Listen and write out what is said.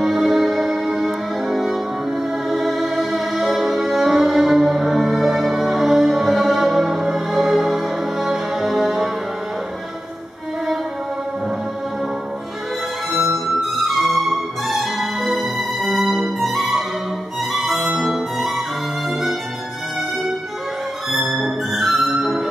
(no speech)